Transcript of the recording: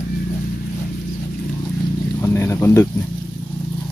Con này là con đực này.